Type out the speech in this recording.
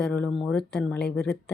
அருளும் ஒருத்தன் மலை விருத்தன்.